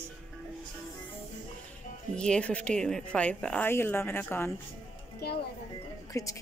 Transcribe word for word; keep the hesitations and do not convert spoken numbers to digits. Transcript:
ये fifty five. आई अल्लाह, मेरा कान। क्या हुआ था? कुछ।